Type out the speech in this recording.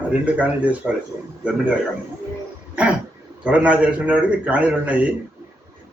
రెండు కాలనీలు చేసి పారేసారు, జమ్మిడి కాలనీ. త్వర నాకు తెలిసినవాడికి కాలనీలు ఉన్నాయి.